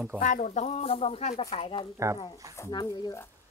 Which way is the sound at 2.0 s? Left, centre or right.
Right.